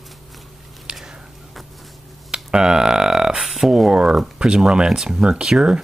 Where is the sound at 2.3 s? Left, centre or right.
Centre.